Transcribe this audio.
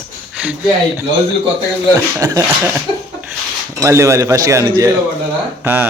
ఈ బ్లౌజులు కొత్తగా. మళ్ళీ మళ్ళీ ఫస్ట్ గా నుంచి. వీడియోలో పడ్డానా?